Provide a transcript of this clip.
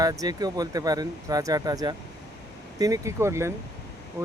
যে কেউ বলতে পারেন, রাজা টাজা। তিনি কি করলেন?